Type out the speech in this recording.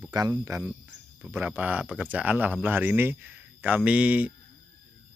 Bukan dan beberapa pekerjaan. Alhamdulillah hari ini kami.